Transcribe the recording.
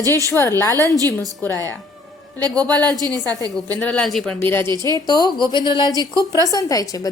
બ્રજેશ્વર લાલનજી મુસ્કુરાયા. એટલે ગોપાલલાલજીની સાથે ગોપેન્દ્રલાલજી પણ બિરાજે છે, તો ગોપેન્દ્રલાલજી ખૂબ પ્રસન્ન થાય છે.